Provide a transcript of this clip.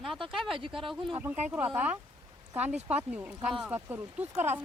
आता काय भाजी करावं कुणू? आपण काय करू आता, कांद्याची पात नेऊ, कांद्याची पात करू. तूच कर आज.